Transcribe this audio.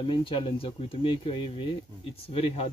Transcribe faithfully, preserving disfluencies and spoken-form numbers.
The main challenge ya kuitumia ikiwa hivi, it's very hard.